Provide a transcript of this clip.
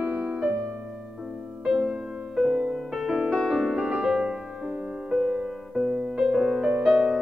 (no speech)